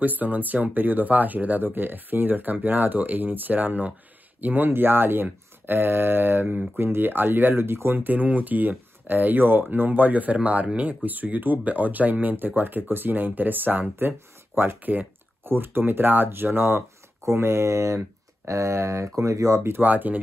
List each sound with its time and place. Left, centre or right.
0.0 s speech: right
17.2 s speech: right
19.8 s speech: right